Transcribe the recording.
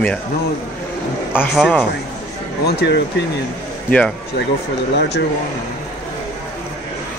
Yet? No. Aha. I want your opinion. Yeah. Should I go for the larger one?